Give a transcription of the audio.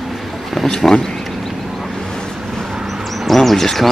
That was fun. Well, we just caught.